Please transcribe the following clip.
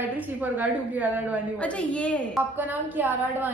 She forgot who Kiara Advani was. अच्छा ये आपका नाम कियारा आडवाणी।